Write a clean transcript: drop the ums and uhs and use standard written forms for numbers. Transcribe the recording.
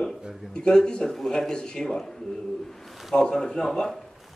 Dikkat ettiyseniz bu herkesin şeyi var, kalkanı falan var.